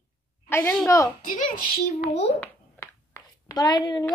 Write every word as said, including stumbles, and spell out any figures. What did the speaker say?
I didn't go. Didn't she roll? But I didn't go.